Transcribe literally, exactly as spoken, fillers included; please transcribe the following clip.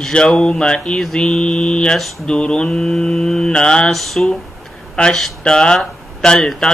यौमइज़िन यसदुरुन्नासु अश्तातल।